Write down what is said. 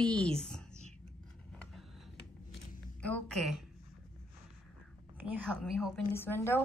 Please. Okay. Can you help me open this window?